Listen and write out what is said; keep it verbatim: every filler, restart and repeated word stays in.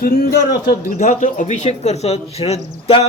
सुंदर असो दुधाचो अभिषेक करतात श्रद्धा.